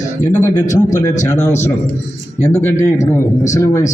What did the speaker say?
ఎందుకంటే చూపు అనేది చాలా అవసరం. ఎందుకంటే ఇప్పుడు ముసలి వయసు.